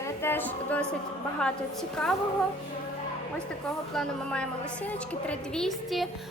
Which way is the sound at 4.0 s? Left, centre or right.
Centre.